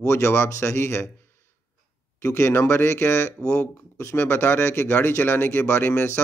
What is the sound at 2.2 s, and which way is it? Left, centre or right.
Speech, left.